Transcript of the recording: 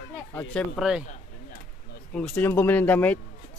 At syempre, kung gusto nyo bumili ng damit,